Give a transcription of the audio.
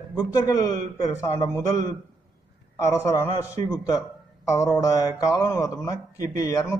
குப்தர்கள் பெருசாண்ட முதல் அரசரான ஸ்ரீகுப்தர் அவரோட காலம்னு பார்த்தோம்னா கிபி